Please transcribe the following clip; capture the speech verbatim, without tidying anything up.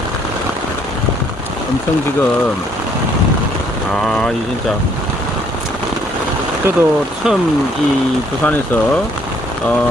엄청 지금 아, 이 진짜 저도 처음 이 부산에서 어.